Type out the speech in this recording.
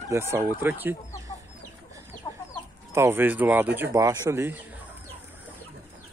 Dessa outra aqui. Talvez do lado de baixo ali.